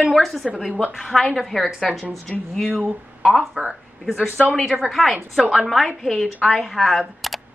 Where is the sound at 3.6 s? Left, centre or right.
Right.